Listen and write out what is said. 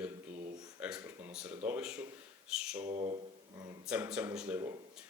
В експортному середовищу, що це можливо.